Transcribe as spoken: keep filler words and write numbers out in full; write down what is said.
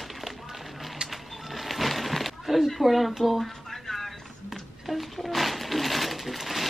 I just pour it on the floor. I just pour it on the floor.